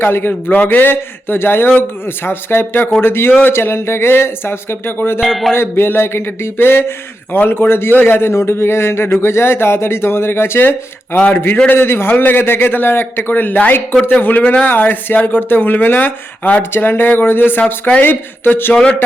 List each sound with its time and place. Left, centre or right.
0.0 s a man's voice: left
5.2 s speech: centre
5.5 s a man's voice: left